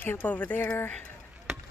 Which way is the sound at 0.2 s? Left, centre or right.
Left.